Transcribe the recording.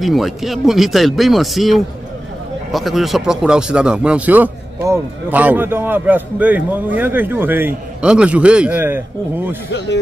Quem é bonito é ele, bem mansinho. Qualquer coisa é só procurar o cidadão. Como é o nome do senhor? Paulo. Eu quero mandar um abraço pro meu irmão no Angas do Rei. Angras do Rei? É, o russo.